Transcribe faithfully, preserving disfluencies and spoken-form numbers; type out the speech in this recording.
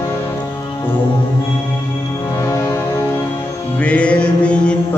ஓம். வேள்வியின்.